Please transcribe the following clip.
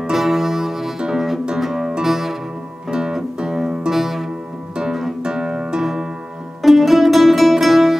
(no speech)